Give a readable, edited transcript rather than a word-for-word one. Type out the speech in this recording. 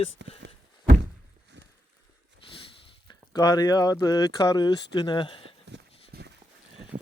Kar yağdı kar üstüne.